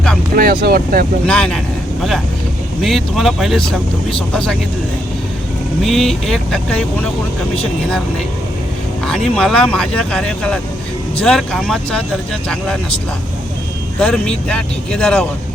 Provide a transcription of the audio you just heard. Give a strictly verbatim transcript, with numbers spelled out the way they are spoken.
काम नाही असं वाटतंय आपल्याला? नाही नाही नाही बघा, मी तुम्हाला पहिलेच सांगतो, मी स्वतः सांगितलेलं आहे, मी एक टक्काही कोणाकोण कमिशन घेणार नाही. आणि मला माझ्या कार्यकाळात जर कामाचा दर्जा चांगला नसला तर मी त्या ठेकेदारावर.